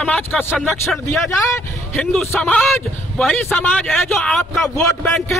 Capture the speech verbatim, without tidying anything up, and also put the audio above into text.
समाज का संरक्षण दिया जाए। हिंदू समाज वही समाज है जो आपका वोट बैंक है।